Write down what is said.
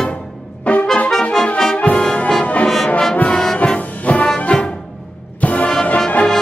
(no speech)